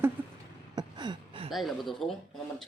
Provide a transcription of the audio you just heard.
ได้แล้วบ่ตัวทงว่ามัน